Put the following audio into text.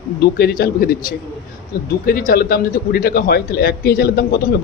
2 KG চাল বিকে দিচ্ছে। তাহলে 2 কেজি চালের দাম যদি 20 টাকা হয়, তাহলে 1 কেজি চালের দাম কত হবে?